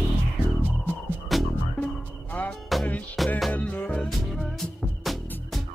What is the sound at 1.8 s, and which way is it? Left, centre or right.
Music, left.